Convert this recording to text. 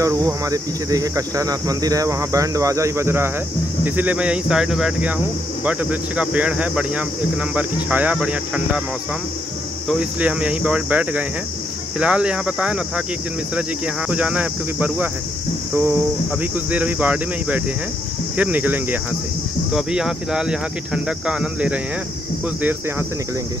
और वो हमारे पीछे देखे कष्टानाथ मंदिर है, वहाँ बैंड बाजा ही बज रहा है, इसीलिए मैं यहीं साइड में बैठ गया हूँ। बट वृक्ष का पेड़ है, बढ़िया एक नंबर की छाया, बढ़िया ठंडा मौसम, तो इसलिए हम यहीं बैठ गए हैं। फिलहाल यहाँ बताया ना था कि एक दिन मिश्रा जी के यहाँ को जाना है क्योंकि बरुआ है, तो अभी कुछ देर अभी बारडे में ही बैठे हैं, फिर निकलेंगे यहाँ से। तो अभी यहाँ फ़िलहाल यहाँ की ठंडक का आनंद ले रहे हैं, कुछ देर से यहाँ से निकलेंगे।